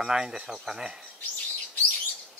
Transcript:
ないんでしょうかね。